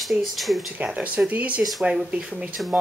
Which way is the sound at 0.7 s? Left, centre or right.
Centre.